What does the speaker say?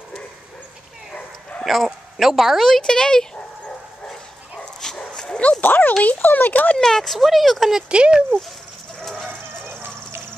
No, no barley today? No barley? Oh my God, Max, what are you gonna do?